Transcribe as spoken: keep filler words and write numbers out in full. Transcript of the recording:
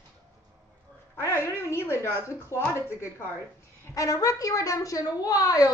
I know, you don't even need Lindros. With Claude, it's a good card. And a Rookie Redemption Wild.